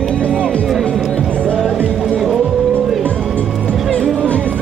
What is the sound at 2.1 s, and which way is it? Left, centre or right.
Music, centre.